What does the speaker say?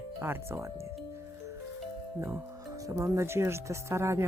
Bardzo ładnie. No, to mam nadzieję, że te starania